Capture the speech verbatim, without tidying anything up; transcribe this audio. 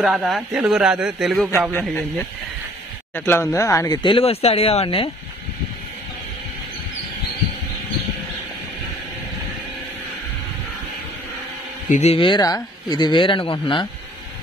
రాదా? తెలుగు రాదు, తెలుగు ప్రాబ్లం అయ్యింది. ఎట్లా ఉందో ఆయనకి తెలుగు వస్తే అడిగేవాడిని. ఇది వేరా, ఇది వేరనుకుంటున్నా.